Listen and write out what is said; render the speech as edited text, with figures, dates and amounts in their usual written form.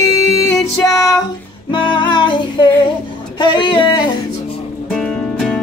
Reach out my hand.